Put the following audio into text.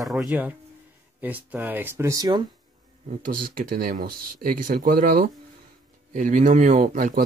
Desarrollar esta expresión. Entonces, ¿qué tenemos? X al cuadrado, el binomio al cuadrado.